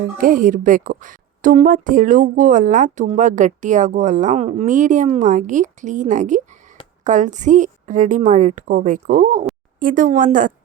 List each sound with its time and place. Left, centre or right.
0.2 s a woman's voice: right